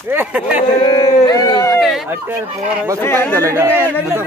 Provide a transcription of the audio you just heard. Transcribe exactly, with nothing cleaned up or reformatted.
बस चलेगा।